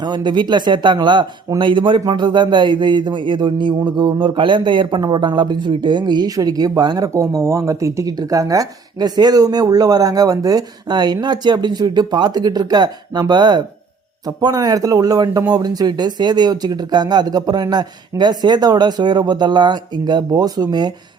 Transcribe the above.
இந்த வீட்டில் சேர்த்தாங்களா, உன்னை இது மாதிரி பண்ணுறது தான் இந்த இது இது இது நீ உனக்கு இன்னொரு கல்யாணத்தை ஏற்பண்ண மாட்டாங்களா அப்படின்னு சொல்லிட்டு இங்கே ஈஸ்வரிக்கு பயங்கர கோபமாகவும் அங்கே திட்டிக்கிட்டு இருக்காங்க. இங்கே சேதுவுமே உள்ளே வராங்க. வந்து என்னாச்சு அப்படின்னு சொல்லிட்டு பார்த்துக்கிட்டு இருக்க, நம்ம தப்பான நேரத்தில் உள்ளே வந்துட்டோமோ அப்படின்னு சொல்லிட்டு சேதையை வச்சுக்கிட்டு இருக்காங்க. அதுக்கப்புறம் என்ன, இங்கே சேதோட சுயரூபத்தெல்லாம் இங்கே போஸுமே